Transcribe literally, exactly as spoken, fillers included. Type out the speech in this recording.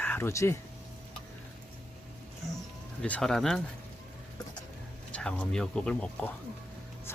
잘 오지? 우리 설아는 장어 미역국을 먹고.